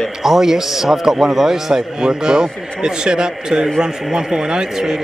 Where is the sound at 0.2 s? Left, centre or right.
Centre.